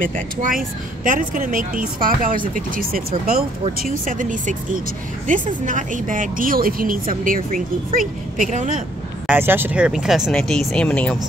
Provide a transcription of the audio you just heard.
That twice. That is going to make these $5.52 for both, or $2.76 each. This is not a bad deal if you need something dairy-free and gluten-free. Pick it on up. Guys, y'all should have heard me cussing at these M&Ms.